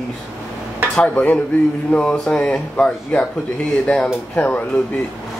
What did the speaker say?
Type of interviews, you know what I'm saying? Like, you gotta put your head down in the camera a little bit.